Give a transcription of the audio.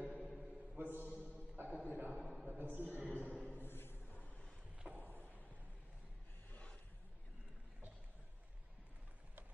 Voici, a cappella, la berceuse de Rosa.